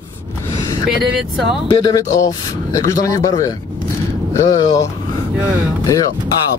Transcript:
5-9 co? 5-9 off, jakože to není v barvě. Jo. Jo. Jo. A